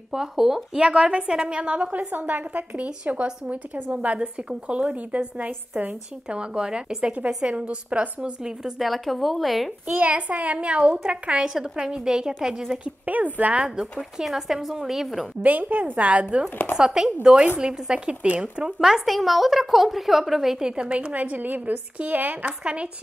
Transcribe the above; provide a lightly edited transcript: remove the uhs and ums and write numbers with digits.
Poirot. E agora vai ser a minha nova coleção da Agatha Christie. Eu gosto muito que as lombadas ficam coloridas na estante, então agora esse daqui vai ser um dos próximos livros dela que eu vou ler. E essa é a minha outra caixa do Prime Day, que até diz aqui pesado, porque nós temos um livro bem pesado. Só tem dois livros aqui dentro. Mas tem uma outra compra que eu aproveitei também, que não é de livros, que é as canetinhas.